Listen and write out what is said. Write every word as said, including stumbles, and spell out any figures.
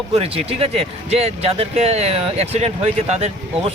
করেছি, ঠিক আছে, যে যাদেরকে অ্যাক্সিডেন্ট হয়েছে তাদের অবশ্যই।